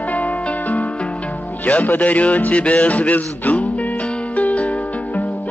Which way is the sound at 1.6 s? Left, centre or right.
Left.